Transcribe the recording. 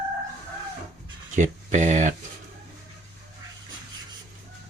78